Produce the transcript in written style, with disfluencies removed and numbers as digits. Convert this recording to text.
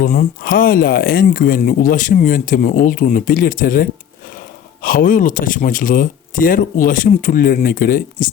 Hala en güvenli ulaşım yöntemi olduğunu belirterek havayolu taşımacılığı diğer ulaşım türlerine göre.